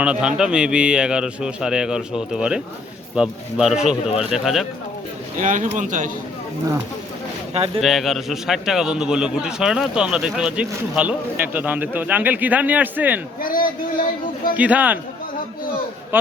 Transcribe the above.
ধানটা মেবি 1100, 1150 হতে পারে বা 1200 হতে পারে, দেখা যাক। 1150। 1160 টাকা বন্ধু বললো গুটি স্বর্ণা। তো আমরা দেখতে পাচ্ছি একটু ভালো একটা ধান দেখতে পাচ্ছি। আঙ্কেল, কি ধান নিয়ে আসছেন? কি ধান?